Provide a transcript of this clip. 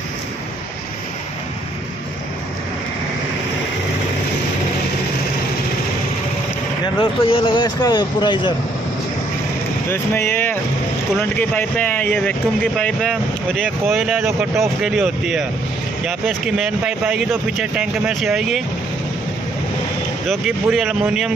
दोस्तों ये लगा इसका वेपोराइज़र, तो इसमें ये कूलेंट की पाइपें हैं, ये वैक्यूम की पाइप है और ये कॉइल है जो कट ऑफ के लिए होती है। यहाँ पे इसकी मेन पाइप आएगी जो पीछे टैंक में से आएगी, जो कि पूरी एल्युमिनियम।